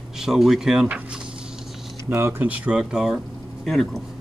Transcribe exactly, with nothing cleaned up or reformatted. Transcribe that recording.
So we can now construct our integral.